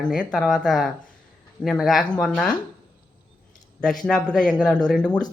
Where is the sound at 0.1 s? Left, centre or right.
Centre.